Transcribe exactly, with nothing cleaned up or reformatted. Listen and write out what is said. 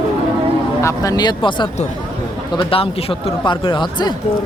আপনার নিয়ত পঁচাত্তর, তবে দাম কি সত্তর পার করে হচ্ছে?